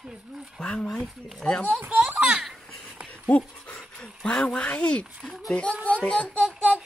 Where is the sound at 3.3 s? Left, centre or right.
Left.